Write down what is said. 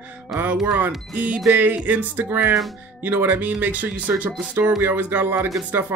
We're on eBay, Instagram. You know what I mean? Make sure you search up the store. We always got a lot of good stuff